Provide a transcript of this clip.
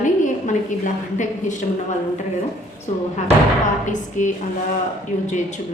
కానీ మనకి బ్లాక్ అంటే ఇష్టం ఉన్న వాళ్ళు ఉంటారు కదా, సో హ్యాపీ పార్టీస్కి అలా యూజ్ చేయొచ్చు.